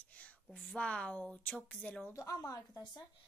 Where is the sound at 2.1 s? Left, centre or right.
Left.